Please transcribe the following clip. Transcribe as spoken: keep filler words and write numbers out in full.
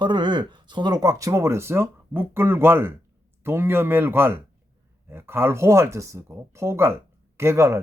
혀를 손으로 꽉 집어버렸어요. 묶을괄, 동여멜괄, 괄호할 때 쓰고 포괄, 개괄할.